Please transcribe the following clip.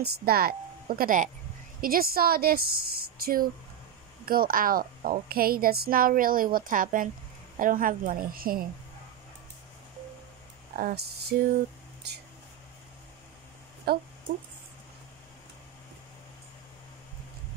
That. Look at that. You just saw this to go out, okay? That's not really what happened. I don't have money. A suit. Oh, oops.